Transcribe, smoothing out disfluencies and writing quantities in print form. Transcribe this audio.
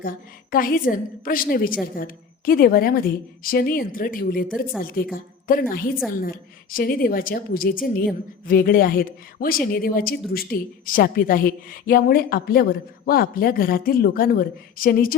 का? काही जण प्रश्न विचारतात की देवाऱ्यामध्ये शनियंत्र ठेवले तर चालते का? तर नाही चालणार. शनिदेवाच्या पूजेचे नियम वेगळे आहेत व शनिदेवाची दृष्टी शापित आहे. यामुळे आपल्यावर व आपल्या घरातील लोकांवर शनीची